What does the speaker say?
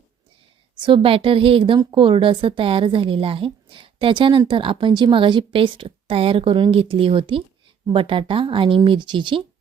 So batter हे एकदम कोरडं असं तयार झालेलं आहे. त्याच्यानंतर आपण जी मगाशी पेस्ट तयार करून घेतली होती बटाटा आणि मिरचीची.